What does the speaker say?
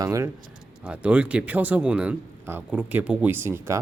넓게 펴서 보는 그렇게 보고 있으니까.